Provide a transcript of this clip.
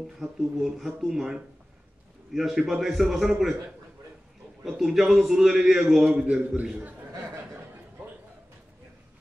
हा तू बोल, हा तू मांड. या श्रीपाद नाईक सर, बसा ना पुढे. मग तुमच्यापासून सुरू झालेली आहे गोवा विद्यार्थी परिषद.